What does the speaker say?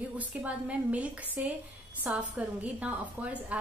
उसके बाद मैं मिल्क से साफ करूंगी। Now of course.